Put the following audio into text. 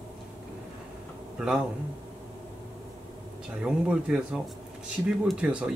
Brown. 자, 0V에서 12V에서.